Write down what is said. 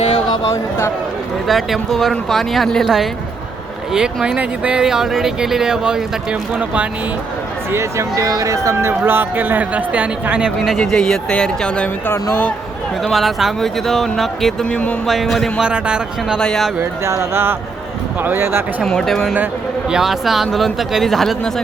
का पाहू शकता, इथं टेम्पोवरून पाणी आणलेलं आहे. एक महिन्याची तयारी ऑलरेडी केलेली आहे. पाहू शकता, टेम्पोनं पाणी, CSMT वगैरे समजे ब्लॉक केले आहेत रस्ते आणि खाण्यापिण्याची जे तयारी चालू आहे. मित्रांनो, मी तुम्हाला सांगू इच्छितो, नक्की तुम्ही मुंबईमध्ये मराठा आरक्षणाला या, भेट द्या दादा. पाहू शकता कशा मोठे म्हणून या असं आंदोलन तर कधी झालंच नसेल.